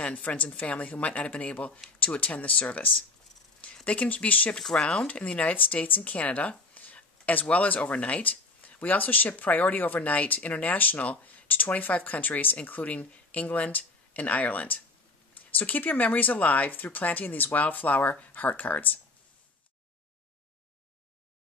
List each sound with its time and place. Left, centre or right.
0.0 s a woman's voice: left
4.6 s speech: centre; by 6.5 s left
6.7 s a sound: left
7.4 s speech: left
8.2 s speech: left